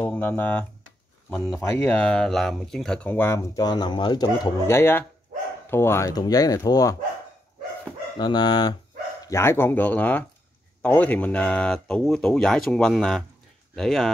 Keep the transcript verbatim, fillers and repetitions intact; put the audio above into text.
Luôn nên mình phải làm chiến thuật. Hôm qua mình cho nằm ở trong cái thùng giấy á, thua rồi, thùng giấy này thua nên giải cũng không được nữa. Tối thì mình tủ tủ giải xung quanh nè để.